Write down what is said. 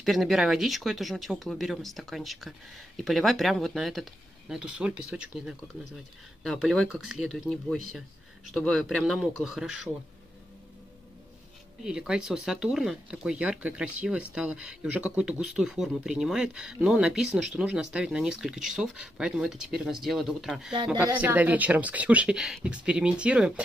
Теперь набирай водичку, эту же теплую берем из стаканчика. И поливай прямо вот на эту соль, песочек, не знаю, как назвать. Да, поливай как следует, не бойся, чтобы прям намокло хорошо. Или кольцо Сатурна, такое яркое, красивое стало, и уже какую-то густую форму принимает, но написано, что нужно оставить на несколько часов, поэтому это теперь у нас дело до утра. Да, мы, как всегда, вечером с Ксюшей экспериментируем.